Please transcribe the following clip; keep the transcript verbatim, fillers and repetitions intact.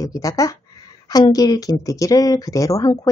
여기다가 한길 긴뜨기를 그대로 한 코.